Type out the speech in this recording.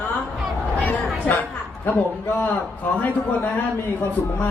เนาะ เชิญค่ะ ครับผมก็ขอให้ทุกคนนะฮะมีความสุขมากๆ